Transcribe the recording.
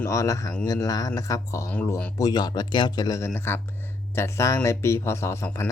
อรหังเงินล้านนะครับของหลวงปู่หยอดวัดแก้วเจริญนะครับ จัดสร้างในปีพ.ศ.